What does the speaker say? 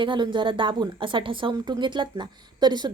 घालून जरा दाबून असा ठसा उमटून घेतलात ना तरीसुद्धा.